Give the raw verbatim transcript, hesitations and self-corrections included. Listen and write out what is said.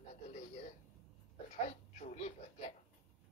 Another layer, but try to leave a gap.